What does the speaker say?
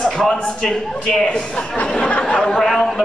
Constant death around the